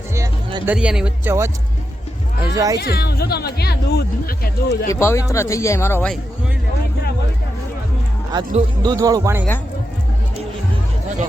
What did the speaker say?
અને દરિયાની વચ્ચે વચ્ચ જો આય છે. ક્યાં દૂધ નાખે દૂધ. એ પવિત્ર થઈ જાય મારો ભાઈ. આ દૂધ વાળું પાણી કા.